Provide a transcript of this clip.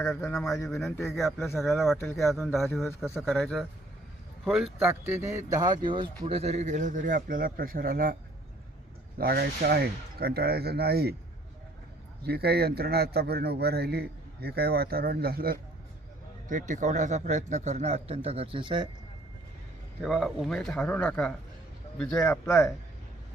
करताना माझी विनंती आहे की आपल्या सगळ्याला वाटेल की अजून 10 दिवस कसं करायचं. फुल ताकदीने 10 दिवस पुढे जरी गेलं तरी आपल्याला प्रचाराला लागायचं आहे, कंटाळायचं नाही. जी काही यंत्रणा आत्तापर्यंत उभं राहिली, हे काही वातावरण झालं, ते टिकवण्याचा प्रयत्न करणं अत्यंत गरजेचं आहे. तेव्हा उमेद हारू नका, विजय आपला आहे.